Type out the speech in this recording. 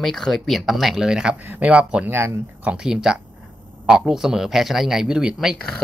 ไม่เคยเปลี่ยนตำแหน่งเลยนะครับ ไม่ว่าผลงานของทีมจะ ออกลูกเสมอแพ้ชนะยังไงวิโดวิชไม่เค